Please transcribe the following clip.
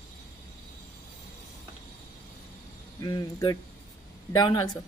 Good. Down also.